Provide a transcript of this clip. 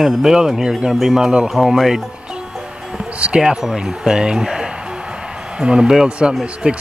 The building here is going to be my little homemade scaffolding thing. I'm going to build something that sticks